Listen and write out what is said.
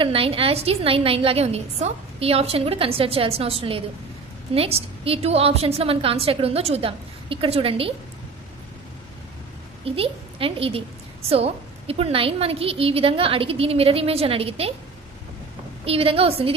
9 as it is 9 9 లాగే ఉంది. So ఈ ఆప్షన్ కూడా కన్సిడర్ చేయాల్సిన అవసరం లేదు. నెక్స్ట్ ఈ టూ ఆప్షన్స్లో మనకు ఆన్సర్ ఎక్కడ ఉందో చూద్దాం. ఇక్కడ చూడండి, ఇది అండ్ ఇది. సో ఇప్పుడు 9 మనకి ఈ విధంగా అడిగి దీని మిర్రర్ ఇమేజ్ అని అడిగితే ఈ విధంగా వస్తుంది.